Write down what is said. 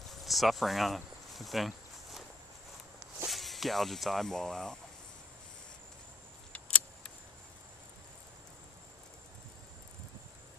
Suffering on the thing. Gouge its eyeball out.